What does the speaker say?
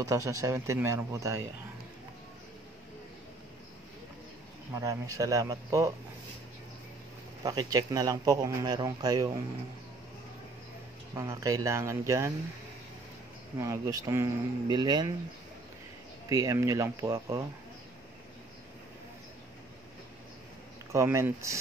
2017 meron po tayo. Maraming salamat po. Paki-check na lang po kung meron kayong mga kailangan dyan, mga gustong bilhin, PM nyo lang po ako. Comments.